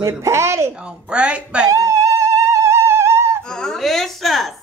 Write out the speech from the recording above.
Miss Patty. Don't break, baby. Delicious.